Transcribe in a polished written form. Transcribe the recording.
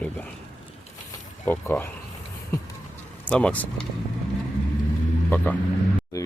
Риба. Пока. Да, Макс? Пока.